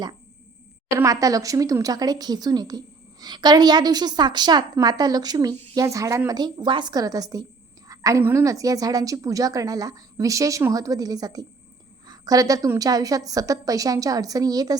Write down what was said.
तर माता लक्ष्मी तुमच्याकडे खेचून येते, कारण या दिवशी साक्षात माता लक्ष्मी या झाडांमध्ये वास करत असते आणि म्हणूनच या झाडांची पूजा करण्याला विशेष महत्त्व दिले जाते. खरं तर तुमच्या आयुष्यात सतत पैशांच्या अडचणी येत.